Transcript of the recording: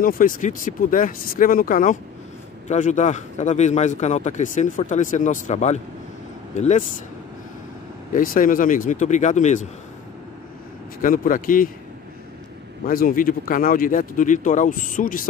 Não for inscrito, se puder, se inscreva no canal para ajudar cada vez mais o canal tá crescendo e fortalecendo o nosso trabalho. Beleza? E é isso aí, meus amigos. Muito obrigado mesmo. Ficando por aqui, mais um vídeo pro canal direto do litoral sul de São